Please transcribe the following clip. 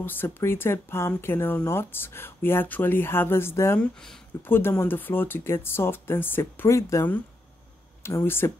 Separated palm kernel nuts. We actually harvest them, we put them on the floor to get soft, then separate them, and we